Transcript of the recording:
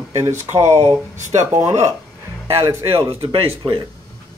And it's called Step On Up. Alex L is the bass player.